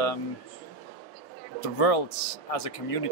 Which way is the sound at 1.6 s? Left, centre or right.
Left.